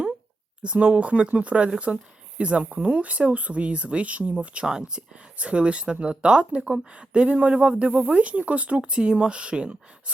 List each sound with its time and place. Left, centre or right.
0.6 s speech: right